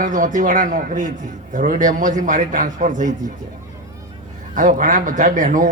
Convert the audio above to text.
દાંતીવાડા નોકરી હતી, ધરોઈ ડેમમાંથી મારી ટ્રાન્સફર થઈ હતી ત્યાં. આ તો ઘણા બધા બહેનો.